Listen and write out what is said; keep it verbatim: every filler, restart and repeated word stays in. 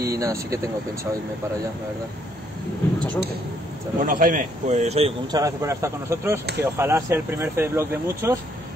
Y nada, sí que tengo pensado irme para allá, la verdad. Mucha suerte. Bueno, Jaime, pues oye, muchas gracias por estar con nosotros, que ojalá sea el primer Fedeblock de muchos.